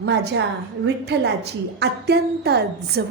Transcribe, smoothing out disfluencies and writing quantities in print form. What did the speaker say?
माझ्या विठ्ठलाची अत्यंत जवळ.